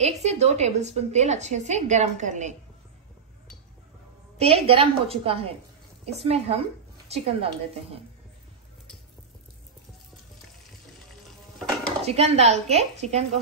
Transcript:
1 से 2 टेबलस्पून तेल अच्छे से गरम कर लें। तेल गरम हो चुका है, इसमें हम चिकन डाल देते हैं। चिकन डाल के चिकन को